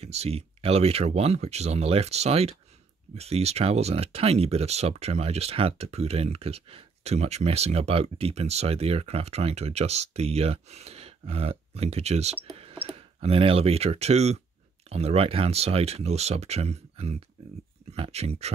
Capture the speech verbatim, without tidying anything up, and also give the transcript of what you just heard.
You can see elevator one, which is on the left side with these travels, and a tiny bit of subtrim I just had to put in because too much messing about deep inside the aircraft trying to adjust the uh, uh, linkages. And then elevator two on the right hand side, no subtrim and matching travel.